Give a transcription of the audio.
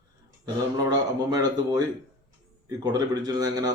അത് നമ്മളവിടെ അമ്മമ്മയുടെ അടുത്ത് പോയി ഈ കുടൽ പിടിച്ചിരുന്നത് എങ്ങനെയാണെന്ന്.